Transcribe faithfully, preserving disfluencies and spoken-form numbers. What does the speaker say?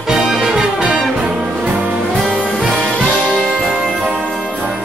(no speech)